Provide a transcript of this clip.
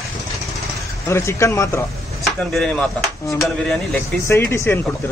ಅಂದರೆ ಚಿಕನ್ ಮಾತ್ರ? ಚಿಕನ್ ಬಿರಿಯಾನಿ ಮಾತ್ರ. Chicken biryani, leg piece. Side dish ಏನು ಕೊಡ್ತೀರಾ?